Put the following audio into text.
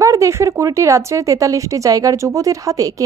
এবার দেশের 20টি রাজ্যের 43টি জায়গার যুবদের হাতে।